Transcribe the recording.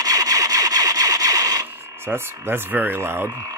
So that's very loud.